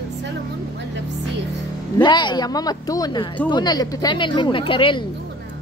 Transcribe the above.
سلمون ولا فسيخ؟ لا يا ماما، التونه. التونة. التونه اللي بتتعمل من التونة. مكاريل. تونة.